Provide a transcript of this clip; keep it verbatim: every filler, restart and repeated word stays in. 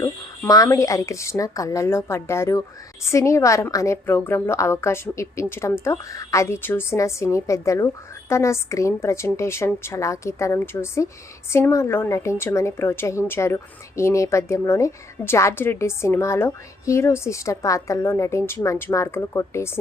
మామిడి హరికృష్ణ కళ్ళల్లో పడ్డారు. సినీవారం అనే ప్రోగ్రాంలో అవకాశం ఇప్పించడంతో అది చూసిన సినీ పెద్దలు తన స్క్రీన్ ప్రజెంటేషన్, చలాకీతనం చూసి సినిమాల్లో నటించమని ప్రోత్సహించారు. ఈ నేపథ్యంలోనే జార్జ్ రెడ్డి సినిమాలో హీరో సిస్టర్ పాత్రలో నటించి మంచి మార్కులు కొట్టేసింది.